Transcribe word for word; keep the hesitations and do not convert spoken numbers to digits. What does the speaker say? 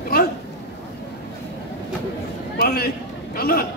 Gerak. Balik kanan.